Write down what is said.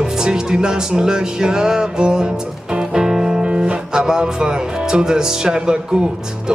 Sich die Nasenlöcher wund. Am Anfang tut es scheinbar gut.